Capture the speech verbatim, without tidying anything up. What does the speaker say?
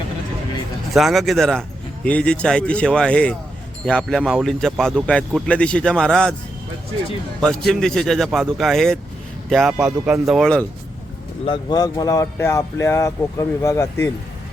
सांगा की जरा, ही जी चायची सेवा आहे, ह्या आपल्या माऊलींच्या पादुका आहेत. कुठल्या दिशेच्या महाराज? पश्चिम दिशेच्या ज्या पादुका आहेत, त्या पादुकांजवळ लगभग मला वाटतं आपल्या कोकण विभागातील.